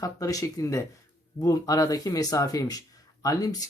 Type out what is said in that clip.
Katları şeklinde bu aradaki mesafeymiş. Alin.